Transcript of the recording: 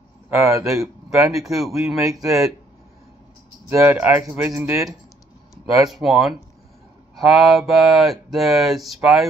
The Bandicoot remake that Activision did. That's one. How about the Spy